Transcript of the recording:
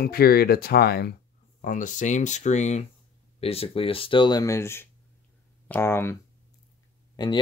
Period of time on the same screen, basically a still image. And